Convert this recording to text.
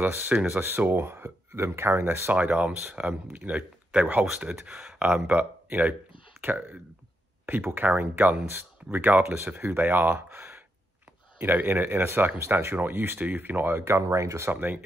As soon as I saw them carrying their sidearms, you know, they were holstered, but, you know, people carrying guns, regardless of who they are, you know, in a circumstance you're not used to, if you're not at a gun range or something,